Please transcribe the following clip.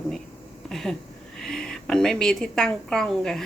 นี่ มันไม่มีที่ตั้งกล้องค่ะ